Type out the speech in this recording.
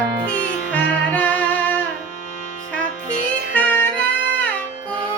সাথী হারা, সাথী হারা।